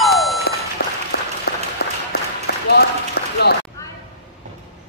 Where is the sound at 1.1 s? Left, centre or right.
Left.